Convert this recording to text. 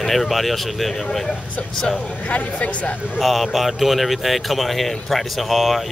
And everybody else should live that way. So how do you fix that? By doing everything, come out here and practicing hard.